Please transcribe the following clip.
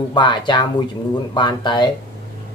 បាអាចារ្យមួយចំនួនបានតែ